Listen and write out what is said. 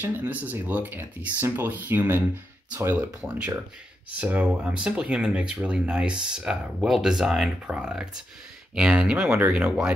And this is a look at the Simplehuman toilet plunger. So Simplehuman makes really nice, well-designed product. And you might wonder, you know, why